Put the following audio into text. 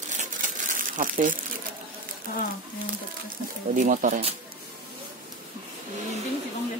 HP. Oh, yang untuk di motornya. Di sih Bang.